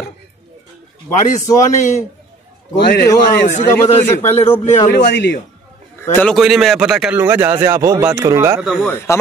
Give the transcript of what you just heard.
बारिश हुआ नहीं, कमती हुआ, उसी का वजह से पहले रोप लिया। चलो कोई नहीं, मैं पता कर लूंगा, जहाँ से आप हो बात करूंगा।